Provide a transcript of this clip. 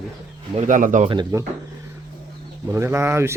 मग जाणार दवाखान्यात घेऊन. म्हणून याला विषय.